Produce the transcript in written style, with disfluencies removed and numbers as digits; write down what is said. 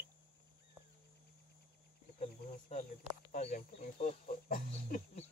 Kalau sale, pagan por mi foto.